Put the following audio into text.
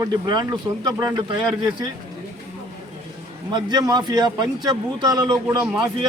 బ్రాండ్లు సొంత బ్రాండ్లు తయారు చేసి మద్య మాఫియా, పంచభూతాలలో కూడా మాఫియా.